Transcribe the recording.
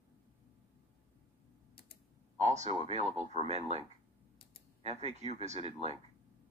Also available for men link. FAQ visited link.